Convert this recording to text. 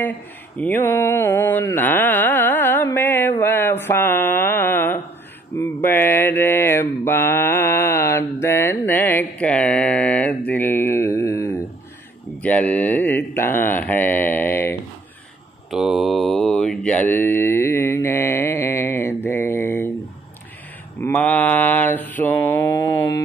यूं नाम वफा बर्बाद न कर, दिल जलता है तो जलने दे। मासूम।